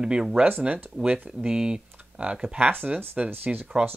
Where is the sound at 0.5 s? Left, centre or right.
Right.